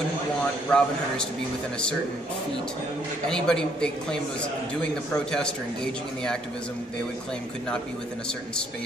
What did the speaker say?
Wouldn't want Robin Hooders to be within a certain feet. Anybody they claimed was doing the protest or engaging in the activism, they would claim could not be within a certain space.